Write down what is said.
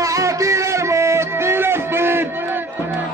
إلى الموت فلسطين.